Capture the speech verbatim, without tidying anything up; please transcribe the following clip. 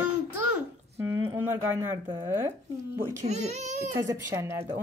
Hmm, onlar qaynardı. Bu ikinci təzə pişənlərdir.